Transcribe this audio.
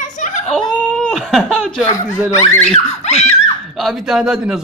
Oo, çok güzel oldu Elif. Aa, bir tane daha dinozor.